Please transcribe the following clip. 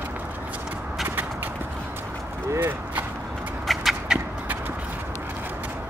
Yeah.